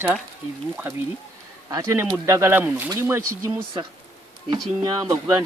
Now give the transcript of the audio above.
Ebiwuka biri ate ne mu ddagala muno mulimu ekigimusa ekinyamba kuba.